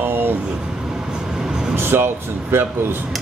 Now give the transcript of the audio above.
And salts and peppers.